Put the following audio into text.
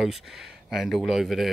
and all over there.